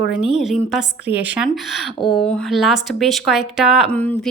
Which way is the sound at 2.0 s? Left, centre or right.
Centre.